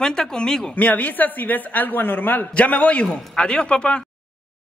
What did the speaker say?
Cuenta conmigo. Me avisas si ves algo anormal. Ya me voy, hijo. Adiós, papá.